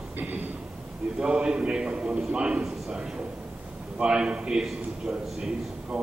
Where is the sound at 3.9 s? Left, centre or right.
Centre.